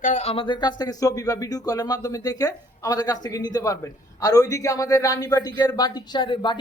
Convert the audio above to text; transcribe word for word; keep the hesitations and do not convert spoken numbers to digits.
আমাদের কাছ থেকে ছবি বা ভিডিও কলের মাধ্যমে দেখে আমাদের কাছ থেকে নিতে পারবেন। আর ওইদিকে আমাদের রানী বাটিকের বাটিক শাড়ি, বাটিক।